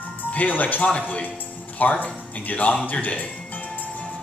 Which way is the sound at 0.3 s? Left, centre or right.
Left.